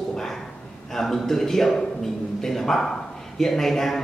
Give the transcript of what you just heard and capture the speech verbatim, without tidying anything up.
Của bạn. À, mình tự giới thiệu, mình tên là Bắc, hiện nay đang.